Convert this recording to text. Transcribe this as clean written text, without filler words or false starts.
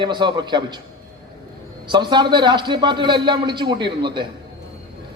നിയമസഭ പ്രഖ്യാപിച്ചു. സംസ്ഥാനത്തെ രാഷ്ട്രീയ പാർട്ടികളെല്ലാം വിളിച്ചു കൂട്ടിയിരുന്നു അദ്ദേഹം.